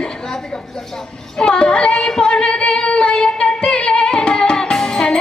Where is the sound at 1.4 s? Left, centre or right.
Left.